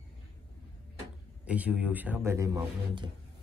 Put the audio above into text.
Isuzu 6BD1 nha anh chị.